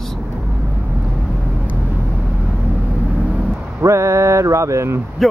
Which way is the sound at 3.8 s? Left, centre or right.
Right.